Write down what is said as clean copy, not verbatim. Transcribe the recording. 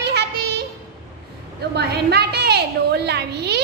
હતી? તો બહેન માટે ડોલ લાવી.